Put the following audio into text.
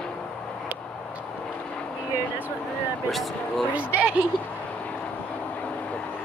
Yeah, that's what We're still First day.